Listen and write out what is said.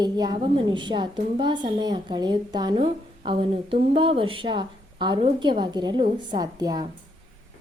ಯಾವ ಮನುಷ್ಯ ತುಂಬ ಸಮಯ ಕಳೆಯುತ್ತಾನೋ ಅವನು ತುಂಬ ವರ್ಷ ಆರೋಗ್ಯವಾಗಿರಲು ಸಾಧ್ಯ.